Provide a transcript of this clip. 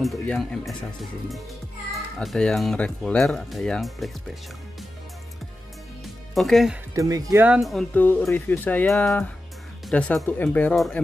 Untuk yang MS Sasis ini ada yang reguler, ada yang Black Special. Oke, demikian untuk review saya Daihatsu Emperor.